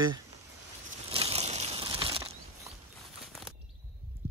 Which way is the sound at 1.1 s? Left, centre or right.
Right.